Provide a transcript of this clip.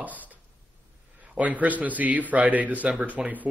On Christmas Eve, Friday, December 24th,